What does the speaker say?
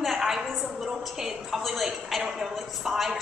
That I was a little kid, probably like, I don't know, like 5 or